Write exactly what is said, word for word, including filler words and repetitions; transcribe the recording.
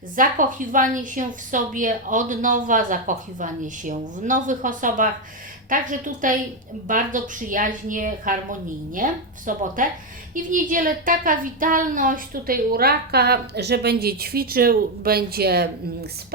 Zakochiwanie się w sobie od nowa, zakochiwanie się w nowych osobach. Także tutaj bardzo przyjaźnie, harmonijnie w sobotę. I w niedzielę taka witalność tutaj u raka, że będzie ćwiczył, będzie spał.